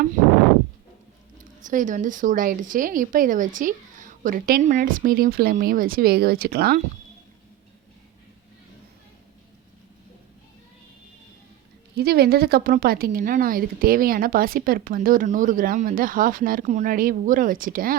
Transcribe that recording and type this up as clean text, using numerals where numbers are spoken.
So இது வந்து சூடாயிடுச்சு. இப்போ இதை வச்சு ஒரு 10 மினிட்ஸ் மீடியம் ஃப்ளேமையும் வச்சு வேக வச்சுக்கலாம். இது வெந்ததுக்கப்புறம் பார்த்திங்கன்னா நான் இதுக்கு தேவையான பாசிப்பருப்பு வந்து ஒரு 100 கிராம் வந்து ஹாஃப் அன் ஹவருக்கு முன்னாடியே ஊற வச்சுட்டேன்.